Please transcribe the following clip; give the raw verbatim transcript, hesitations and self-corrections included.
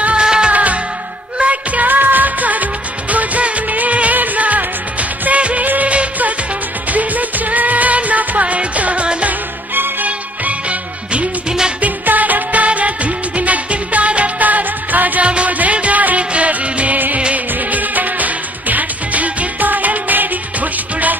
मैं क्या करूं, मुझे नींद आए, तेरी कसम दिल चैन न पाए जाना। दिन दिनक दिन तारा तारा, दिन दिनक दिन तारा तारा, आजा मुझे प्यार कर ले। प्यार से झलके पायल मेरी, होश उड़ा।